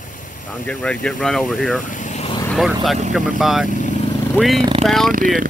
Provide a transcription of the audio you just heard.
I'm getting ready to get run over here. Motorcycles coming by. We found the